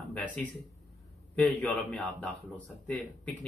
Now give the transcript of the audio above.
Embassy से, फिर Europe में आप दाखिल हो सकते हैं। पिकनिक।